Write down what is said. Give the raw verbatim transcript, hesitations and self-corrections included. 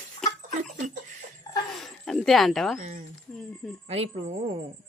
అంతే అంటావా? మరి ఇప్పుడు.